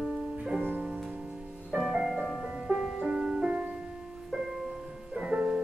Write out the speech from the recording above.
(no speech)